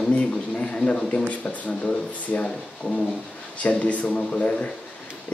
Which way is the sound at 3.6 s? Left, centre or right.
Left.